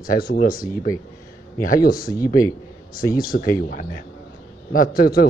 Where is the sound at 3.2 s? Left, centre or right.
Left.